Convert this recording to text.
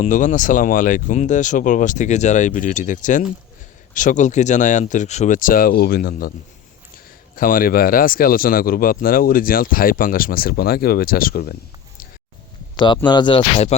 বন্ধুগণ, আসসালামু আলাইকুম। দেশ ও প্রবাস থেকে যারা এই ভিডিওটি দেখছেন সকলকে জানাই আন্তরিক শুভেচ্ছা ও অভিনন্দন। খামারি ভাইয়েরা, আজকে আলোচনা করব আপনারা অরিজিনাল থাই পাঙ্গাস মাছের পোনা কীভাবে চাষ করবেন। তো আপনারা যারা থাই